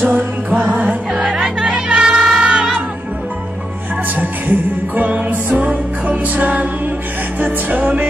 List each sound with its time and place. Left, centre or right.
0.0 s music: right
0.5 s music: right
4.1 s music: right